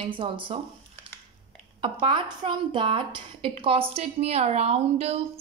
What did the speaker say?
Also. Apart from that, it costed me around